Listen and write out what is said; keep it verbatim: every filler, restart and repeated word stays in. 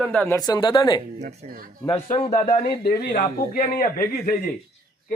નરસંગ દાદા ને નરસંગ દાદાની દેવી રાપુકિયાની અહીંયા ભેગી થઈ ગઈ. કે.